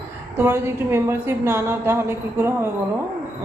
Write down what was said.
তোমরা যদি একটু মেম্বারশিপ না নাও তাহলে কী করে হবে বলো?